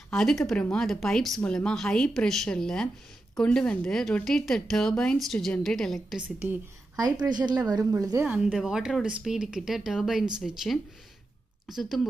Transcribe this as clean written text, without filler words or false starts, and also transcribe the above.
அதுக்கப்புறமா அதை பைப்ஸ் மூலமாக ஹை ப்ரெஷரில் கொண்டு வந்து rotate the turbines to generate electricity. High ப்ரெஷரில் வரும் பொழுது அந்த வாட்டரோட ஸ்பீடு கிட்ட டர்பைன்ஸ் வச்சு சுற்றும்.